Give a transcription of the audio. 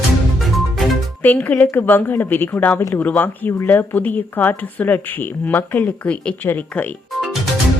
தென்கிழக்கு வங்காள விரிகுடாவில் உருவாகியுள்ள புதிய காற்று சுழற்சி, மக்களுக்கு எச்சரிக்கை.